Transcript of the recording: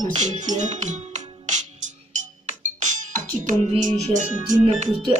Jsem. A přitom víš, že já jsem ti nepustil.